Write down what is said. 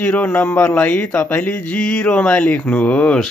0 नम्बरलाई तपाईले 0 मा लेख्नुहोस्।